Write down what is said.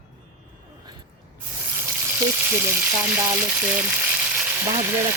Paste केलेली कांदा, लसूण भाजलेला.